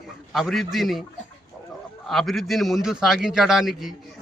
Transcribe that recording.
అభివృద్ధిని ముందు సాగించడానికి.